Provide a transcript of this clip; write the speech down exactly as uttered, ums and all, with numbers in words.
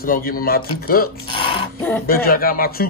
Gonna give me my two cups. Bet you I got my two.